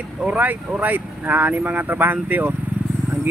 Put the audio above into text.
Alright, alright. Na ni mga trabahante oh. Ang.